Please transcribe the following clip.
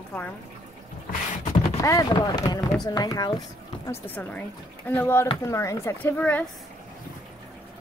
Farm. I have a lot of animals in my house. That's the summary. And a lot of them are insectivorous.